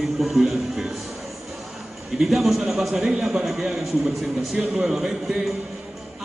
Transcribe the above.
Postulantes. Invitamos a la pasarela para que haga su presentación nuevamente.